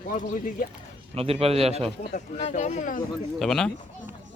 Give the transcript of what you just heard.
নদীর পাড়ে যে আসো। যাবে না?